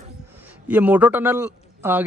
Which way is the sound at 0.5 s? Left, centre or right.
Centre.